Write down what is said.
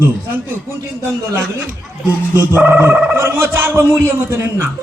সন্তু কোন চিন দ্বন্দ্ব লাগলি? দ্বন্দ্ব দ্বন্দ্ব। তোর মোচার মুড়িয়ে মতন না।